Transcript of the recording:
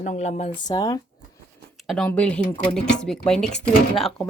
Anong laman sa anong bilhin ko next week. By next week na ako.